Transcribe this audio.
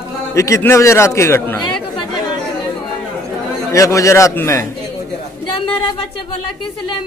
ये कितने बजे रात की घटना है? 1 बजे रात में हुआ है। 1 बजे रात में। जब मेरे बच्चे बोला किस लिए।